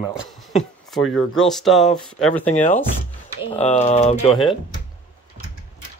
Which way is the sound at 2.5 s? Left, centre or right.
Left.